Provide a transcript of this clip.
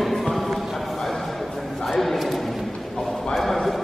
20, knapp 30% Seildehnung auf zweimal.